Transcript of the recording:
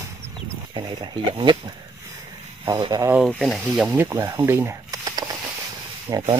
Cái này là hy vọng nhất nè. Trời ơi, cái này hy vọng nhất là không đi nè. Nhà có.